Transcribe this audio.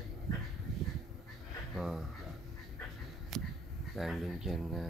Đang đứng trên.